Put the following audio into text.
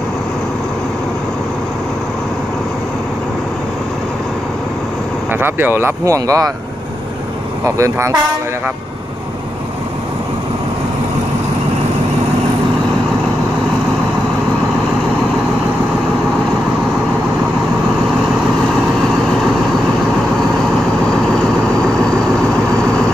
นะครับเดี๋ยวรับห่วงก็ ออกเดินทางต่อเลยนะครับ